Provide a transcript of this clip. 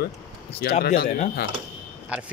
চাপ দেওয়া যায় না? হ্যাঁ। আর।